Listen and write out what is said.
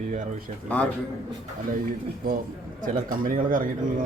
ഈ വേറെ വിഷയത്തിൽ. ആർക്ക്? അല്ല, ഈ ഇപ്പോൾ ചില കമ്പനികളൊക്കെ ഇറങ്ങിയിട്ടുണ്ടെന്ന്.